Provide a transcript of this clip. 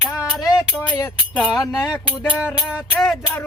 તારે તોય તને કુદરત જરૂર.